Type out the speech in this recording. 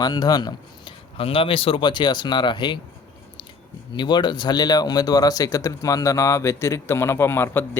मानधन हंगामी स्वरूपाचे असणार आहे. निवड झालेल्या उमेदवारास एकत्रित मानधनाव्यतिरिक्त मनपामार्फत.